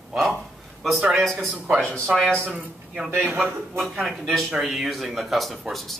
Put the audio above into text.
Well, let's start asking some questions. So I asked him, you know, Dave, what kind of conditioner are you using the Custom 468?